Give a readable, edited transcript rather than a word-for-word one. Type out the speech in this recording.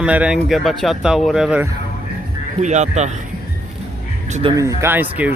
Merengue, bachata, whatever, chujata, czy dominikańskie już.